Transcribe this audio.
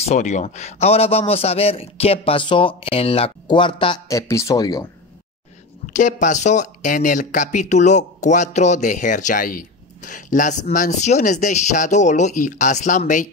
Ahora vamos a ver qué pasó en la cuarta episodio. ¿Qué pasó en el capítulo 4 de Hercai? Las mansiones de Şadoğlu y Aslan Bey.